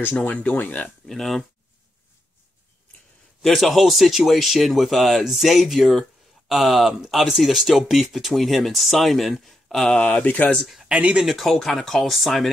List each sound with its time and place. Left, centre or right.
0.1 s speech: left
1.0 s speech: centre
3.4 s speech: centre
9.8 s speech: centre
10.2 s speech: left
10.9 s speech: right
11.2 s speech: centre